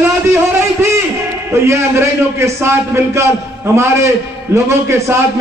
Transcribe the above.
आजादी हो रही थी तो ये अंग्रेजों के साथ मिलकर हमारे लोगों के साथ।